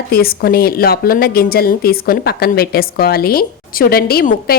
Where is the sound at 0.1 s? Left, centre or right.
Left.